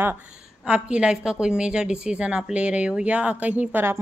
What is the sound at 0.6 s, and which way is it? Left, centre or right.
A woman's voice, centre.